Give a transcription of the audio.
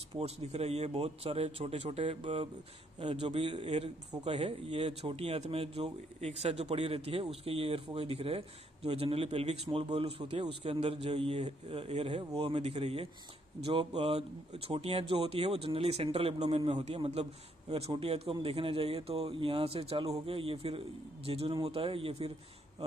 Spots दिख रहे हैं, ये बहुत सारे छोटे छोटे जो भी एयर फोकाई है, ये छोटी आंत में जो एक साथ जो पड़ी रहती है उसके ये एयर फोकाई दिख रहे हैं। जो generally pelvic small bowels होती है उसके अंदर जो ये एयर है वो हमें दिख रही है। जो छोटी आंत जो होती है वो generally central abdomen में होती है। मतलब अगर छोटी आंत को हम देखने जाइए तो यहाँ से चालू हो गया, ये फिर जेजुनम होता है, ये फिर।